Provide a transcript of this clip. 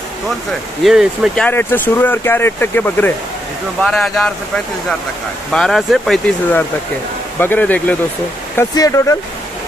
कौन से? ये इसमें क्या रेट से शुरू है और क्या रेट तक के बकरे? इसमें 12,000 से 35,000 तक का है। 12 से 35,000 तक के बकरे देख ले दोस्तों। खस्सी है टोटल?